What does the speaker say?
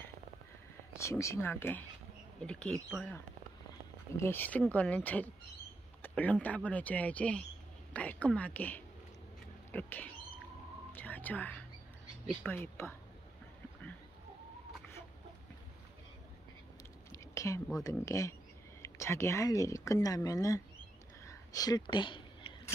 싱싱하게 이렇게 이뻐요. 이게 시든 거는 얼른 따버려줘야지 깔끔하게 이렇게. 좋아 좋아. 이뻐 이뻐. 이렇게 모든 게 자기 할 일이 끝나면은 쉴 때.